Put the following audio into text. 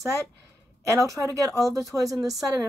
Set. And I'll try to get all of the toys in this set, and